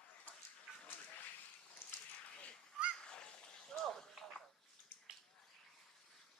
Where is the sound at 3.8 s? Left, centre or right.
Centre.